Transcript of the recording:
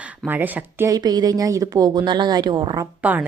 മഴ ശക്തിയായി പെയ്ത് കഴിഞ്ഞാൽ ഇത് പോകുന്നുള്ള കാര്യം ഉറപ്പാണ്.